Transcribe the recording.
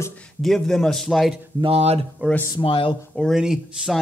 Give them a slight nod or a smile or any sign.